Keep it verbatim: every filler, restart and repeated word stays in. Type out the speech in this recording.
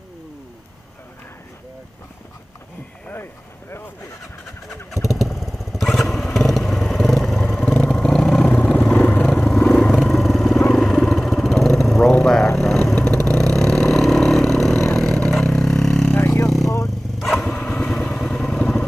No roll back on.